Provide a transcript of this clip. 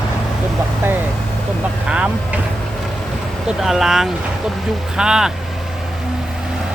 ต้นบักแต้ต้นบักขาม ต้นอะลาง ต้นยูคา